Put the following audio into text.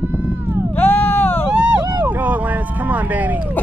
Go! Go, Lance. Come on, baby.